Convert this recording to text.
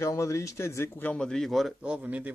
Real Madrid. Isto quer dizer que o Real Madrid agora, obviamente, tem